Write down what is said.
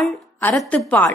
அறத்துப்பால்.